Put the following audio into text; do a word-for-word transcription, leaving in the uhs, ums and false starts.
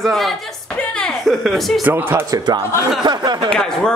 Yeah, just spin it. Don't touch it, Dom. Guys, we're